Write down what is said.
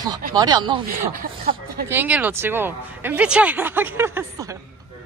말이 안 나온다. 비행기를 놓치고 MBTI를 하기로 했어요.